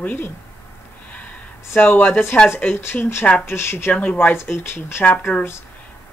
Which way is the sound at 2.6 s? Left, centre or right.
Left.